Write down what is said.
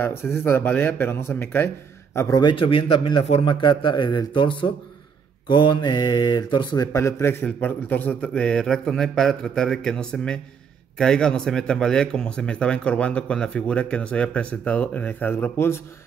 Se tambalea, pero no se me cae. Aprovecho bien también la forma cata del torso con el torso de Paleotrex y el torso de Ractonite para tratar de que no se me caiga o no se me tambalee como se me estaba encorvando con la figura que nos había presentado en el Hasbro Pulse.